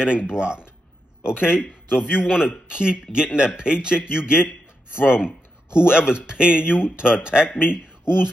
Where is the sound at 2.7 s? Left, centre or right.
Right.